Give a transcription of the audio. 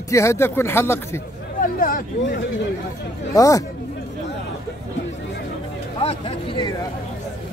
هذا كون حلقتي. ها؟